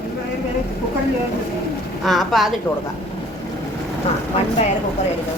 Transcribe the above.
കുക്കറിൽ. ആ, അപ്പോൾ അതിട്ട് കൊടുക്കാം. ആ, വൺപയർ കുക്കറിൽ.